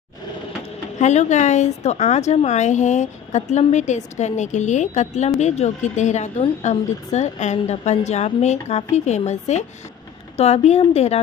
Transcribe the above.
Hello guys, तो आज हम आए हैं कतलम्बे टेस्ट करने के लिए। कतलम्बे जो कि देहरादून, अमृतसर एंड पंजाब में काफ़ी फेमस है। तो अभी हम